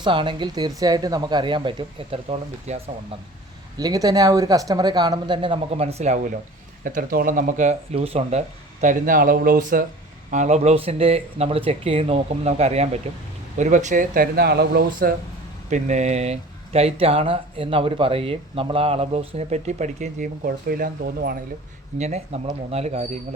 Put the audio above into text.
ആണെങ്കിൽ തീർച്ചയായിട്ടും നമുക്കറിയാൻ പറ്റും എത്രത്തോളം വ്യത്യാസമുണ്ടെന്ന്. അല്ലെങ്കിൽ തന്നെ ആ ഒരു കസ്റ്റമറെ കാണുമ്പോൾ തന്നെ നമുക്ക് മനസ്സിലാവുമല്ലോ എത്രത്തോളം നമുക്ക് ലൂസുണ്ട്. തരുന്ന അളവ് ബ്ലൗസിന്റെ നമ്മൾ ചെക്ക് ചെയ്ത് നോക്കുമ്പോൾ നമുക്കറിയാൻ പറ്റും. ഒരുപക്ഷെ തരുന്ന അളവ് ബ്ലൗസ് പിന്നെ ടൈറ്റാണ് എന്നവർ പറയുകയും നമ്മൾ ആ അളവ് ബ്ലൗസിനെ പറ്റി പഠിക്കുകയും ചെയ്യുമ്പോൾ കുഴപ്പമില്ലാന്ന് തോന്നുവാണെങ്കിലും ഇങ്ങനെ നമ്മൾ മൂന്നാല് കാര്യങ്ങൾ.